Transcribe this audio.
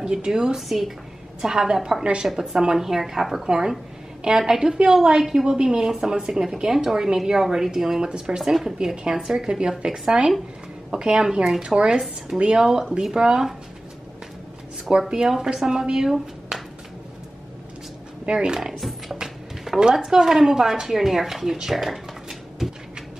You do seek to have that partnership with someone here, Capricorn. And I do feel like you will be meeting someone significant, or maybe you're already dealing with this person. Could be a Cancer, could be a fixed sign. Okay, I'm hearing Taurus, Leo, Libra, Scorpio for some of you. Very nice. Let's go ahead and move on to your near future.